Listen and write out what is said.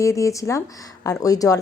দিয়ে দিয়েছিলাম। আর ওই জল।